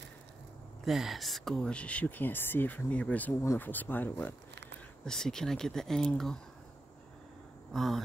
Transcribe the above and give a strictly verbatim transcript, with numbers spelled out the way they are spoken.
That's gorgeous. You can't see it from here, but it's a wonderful spider web. Let's see, can I get the angle? Oh,